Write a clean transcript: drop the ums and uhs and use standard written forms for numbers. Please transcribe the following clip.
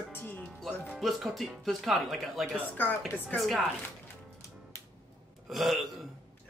Biscotti, like a biscotti.